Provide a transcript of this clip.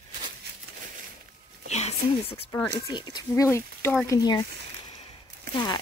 Yeah, some of this looks burnt. And see, it's really dark in here. That.